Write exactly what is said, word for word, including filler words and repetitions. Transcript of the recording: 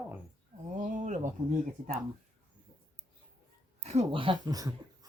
โอ้แล้วว่าผู้นี้ก็สิตำ ว่า